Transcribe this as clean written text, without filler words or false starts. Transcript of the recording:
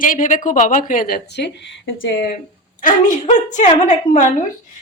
ভেবে খুব অবাক হয়ে যাচ্ছি যে আমি হচ্ছে এমন এক মানুষ।